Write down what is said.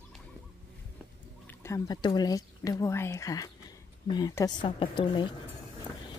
ทำประตูเล็กด้วยค่ะ มาทดสอบประตูเล็ก